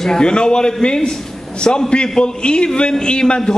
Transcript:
You know what it means? Some people, even ܐܝܡܢ